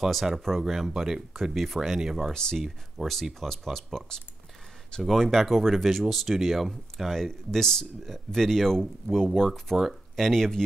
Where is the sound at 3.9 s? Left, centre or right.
Centre.